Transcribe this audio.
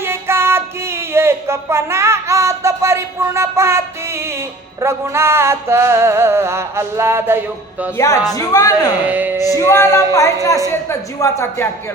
एकाकी एकपणा आत परिपूर्ण पाहती रघुनाथ आल्हादयुक्त या जीवानं शिवाला पाहायचं असेल तर जीवाचा त्याग केला.